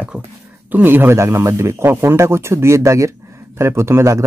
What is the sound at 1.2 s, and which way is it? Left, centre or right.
Speech, right.